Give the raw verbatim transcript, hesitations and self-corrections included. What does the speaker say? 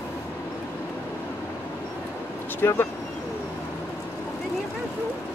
Esquerda.